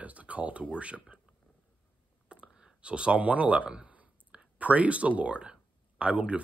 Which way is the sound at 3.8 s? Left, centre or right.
Right.